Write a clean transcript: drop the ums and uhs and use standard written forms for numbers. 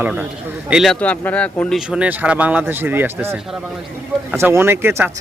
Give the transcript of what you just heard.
ভালোটা। এইলা তো আপনারা কন্ডিশনে সারা বাংলাদেশে দিয়ে আসতেছেন। সারা বাংলাদেশ। আচ্ছা, অনেকে চাচ্ছে।